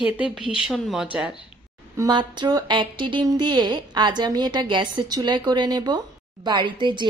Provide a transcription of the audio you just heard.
খেতে ভীষণ মজার। মাত্র একটি ডিম দিয়ে আজ আমি এটা গ্যাসের চুলায় করে নেব। বাড়িতে যে